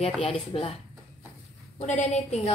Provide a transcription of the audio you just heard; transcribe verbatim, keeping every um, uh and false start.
Lihat ya di sebelah. Udah deh nih, tinggal.